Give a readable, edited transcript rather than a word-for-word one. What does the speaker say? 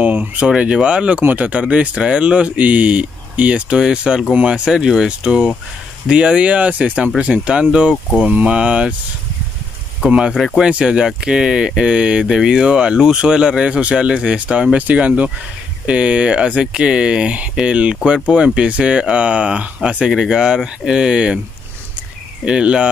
Sobrellevarlo, como tratar de distraerlos y esto es algo más serio. Esto día a día se están presentando con más frecuencia, ya que debido al uso de las redes sociales, he estado investigando, hace que el cuerpo empiece a segregar la